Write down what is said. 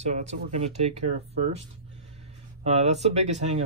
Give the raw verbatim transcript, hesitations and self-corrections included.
So that's what we're gonna take care of first. Uh, that's the biggest hang up.